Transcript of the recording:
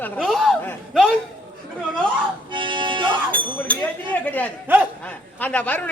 உங்களுக்கு எதிரே கிடையாது. அந்த வருண.